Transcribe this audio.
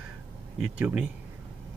YouTube ni.